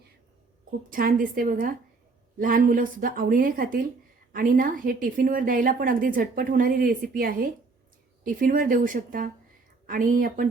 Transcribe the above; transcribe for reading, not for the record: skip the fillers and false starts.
खूप छान दिसते बघा, लहान मुलंसुद्धा आवडीने खातील. आणि ना हे टिफिनवर द्यायला पण अगदी झटपट होणारी रेसिपी आहे, टिफिनवर देऊ शकता. आणि आपण.